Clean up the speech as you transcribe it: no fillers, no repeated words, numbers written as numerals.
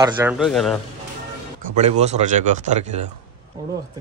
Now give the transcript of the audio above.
ارجنټ وی کنه، کپڑے بہت سره جګ اختر کې ده.